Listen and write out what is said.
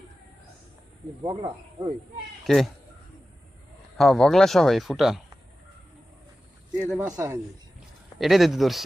বগলা ওই। কে? হ্যাঁ, বগলা সহ এই ফুটা। মাছ হয়নি। এটাই দিতে ধরছি।